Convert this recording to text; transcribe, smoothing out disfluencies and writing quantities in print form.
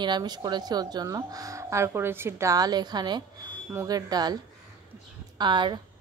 নিরামিষ করেছি ওর জন্য। আর করেছি ডাল, এখানে মুগের ডাল। আর।